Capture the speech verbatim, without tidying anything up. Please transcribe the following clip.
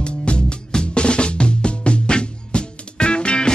(no speech)